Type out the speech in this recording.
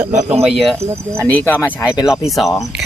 ลดลงไปเยอะ อันนี้ก็มาใช้เป็นรอบที่สอง